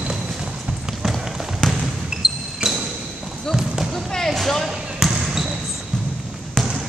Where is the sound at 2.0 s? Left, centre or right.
Centre.